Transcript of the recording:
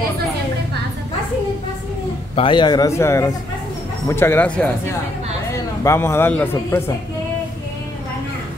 Eso siempre pasa. Pásenle, pásenle. Vaya, gracias, gracias. Muchas gracias. Vamos a darle la sorpresa.